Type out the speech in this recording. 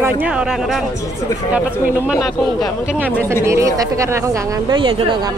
Orang-orang dapat minuman, aku nggak mungkin ngambil sendiri, tapi karena aku nggak ngambil ya juga nggak.